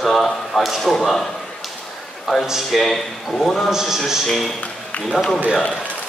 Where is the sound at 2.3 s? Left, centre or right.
Centre.